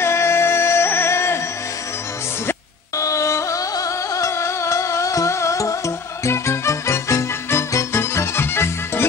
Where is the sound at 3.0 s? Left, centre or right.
Left.